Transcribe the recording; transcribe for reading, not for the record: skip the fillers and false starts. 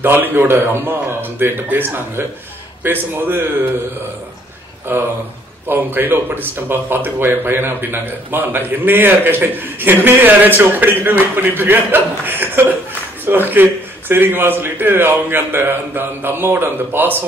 டார்லிங்கோட அம்மா வந்து என்கிட்ட பேசினாங்க. பேசும்போது அவங்க கையில ஒப்படைச்சிட்டேன்ப்பா, பாத்துக்குவா என் பையனை அப்படின்னாங்க. அம்மா, நான் என்னையே யாராச்சும் ஒப்படைக்கணும் வெயிட் பண்ணிட்டு இருக்கேன். ஓகே சரிங்கம்மா சொல்லிட்டு அவங்க அந்த அந்த அந்த அம்மாவோட அந்த பாசம்.